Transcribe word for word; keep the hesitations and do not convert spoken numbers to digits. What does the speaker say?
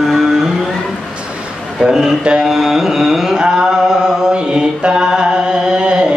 ទន្ទឹងឲ្យតែ។